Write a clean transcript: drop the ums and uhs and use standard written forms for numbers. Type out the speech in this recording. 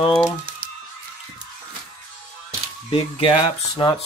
Big gaps, not